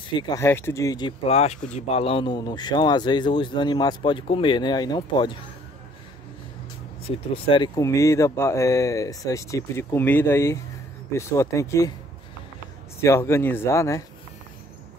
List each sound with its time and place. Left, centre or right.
0.1 s speech: centre
7.1 s speech: left
13.0 s speech: centre